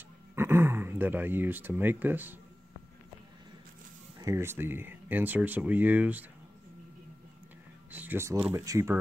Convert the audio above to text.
that I used to make this. Here's the inserts that we used. It's just a little bit cheaper.